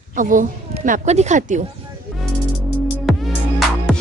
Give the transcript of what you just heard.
और वो मैं आपको दिखाती हूँ।